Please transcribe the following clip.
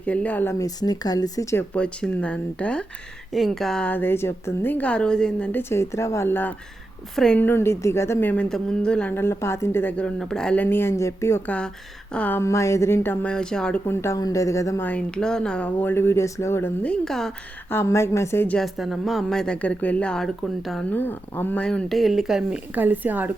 వెళ్ళి అలా మిస్ని కలిసి చెప్పొచ్చిందంట. ఇంకా అదే చెప్తుంది. ఇంకా ఆ రోజు ఏంటంటే చైత్ర వాళ్ళ ఫ్రెండ్ ఉండిద్ది కదా, మేము ఇంతకుముందు లండన్లో పాతింటి దగ్గర ఉన్నప్పుడు అలని అని చెప్పి ఒక అమ్మాయి, ఎదురింటి అమ్మాయి వచ్చి ఆడుకుంటూ ఉండేది కదా మా ఇంట్లో, నా ఓల్డ్ వీడియోస్లో కూడా ఉంది. ఇంకా ఆ అమ్మాయికి మెసేజ్ చేస్తానమ్మా, అమ్మాయి దగ్గరికి వెళ్ళి ఆడుకుంటాను, అమ్మాయి ఉంటే వెళ్ళి కలిసి.